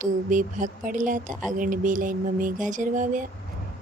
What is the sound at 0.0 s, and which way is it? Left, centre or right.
Speech, right.